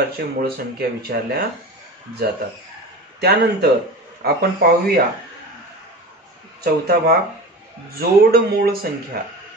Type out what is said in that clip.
मूळ संख्या विचारल्या जातात. त्यानंतर आपण पाहूया चौथा भाग, जोड मूळ संख्या.